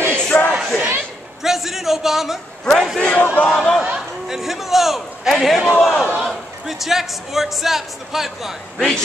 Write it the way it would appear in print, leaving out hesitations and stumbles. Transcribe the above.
Extraction. President Obama. President Obama. And him alone. And him alone. Rejects or accepts the pipeline.